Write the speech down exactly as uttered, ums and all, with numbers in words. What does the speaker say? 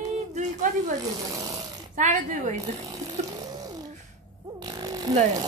दुई कति बज्यो त? साढे दुई भइसक्यो। ल।